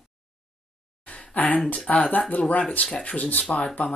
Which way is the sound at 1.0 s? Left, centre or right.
Left.